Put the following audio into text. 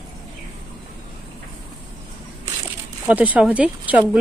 কত সহজেই চপগুলো।